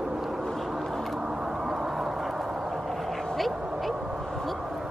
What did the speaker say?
Hey, hey, look.